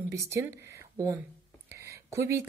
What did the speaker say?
15-тен 10. Көбейтілген.